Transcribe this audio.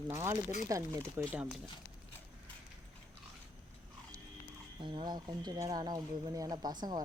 4 தெருவு தாண்டி நேற்று போயிட்டேன் அப்படின்னா. அதனால் கொஞ்சம் நேரம் ஆனால் 9 மணி ஆனால் பசங்க வர.